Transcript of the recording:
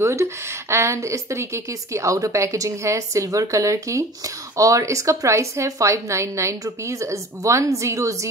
Good. And इस तरीके की इसकी आउटर पैकेजिंग है सिल्वर कलर की और इसका प्राइस है 599 रुपीज़, 100।